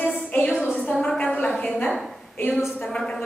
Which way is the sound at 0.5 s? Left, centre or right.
Centre.